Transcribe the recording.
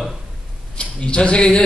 2차 세계대전.